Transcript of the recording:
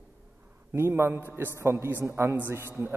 Niemand ist von diesen Ansichten.